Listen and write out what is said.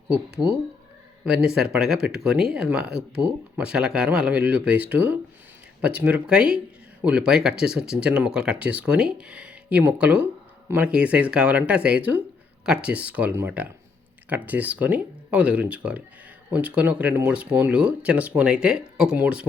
ఉప్పు ఇవన్నీ సరిపడగా పెట్టుకొని, అది ఉప్పు, మసాలా కారం, అల్లం వెల్లుల్లి పేస్టు, పచ్చిమిరపకాయ, ఉల్లిపాయ కట్ చేసుకొని చిన్న చిన్న ముక్కలు కట్ చేసుకొని, ఈ ముక్కలు మనకి ఏ సైజు కావాలంటే ఆ సైజు కట్ చేసుకోవాలన్నమాట. కట్ చేసుకొని ఒక దగ్గర ఉంచుకోవాలి. ఉంచుకొని ఒక 2-3 స్పూన్లు, చిన్న స్పూన్ అయితే ఒక 3 స్పూన్లు.